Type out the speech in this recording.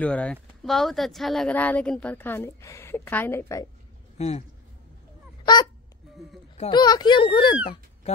हो रहा है? बहुत अच्छा लग रहा है, लेकिन पर खाने खाए नहीं पाए। तो अखियम घुरत।